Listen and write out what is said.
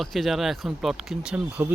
যারা এখন প্লট কিনছেন।